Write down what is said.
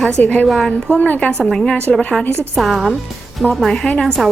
ภาษีไพวันผู้อำนวยการสำนักงานชลประทานที่ 13 มอบหมายให้นางสาว